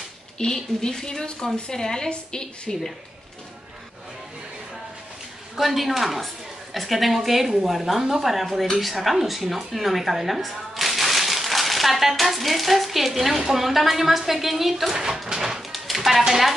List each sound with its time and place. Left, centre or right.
0.4 s a woman's voice: left
5.6 s a woman's voice: centre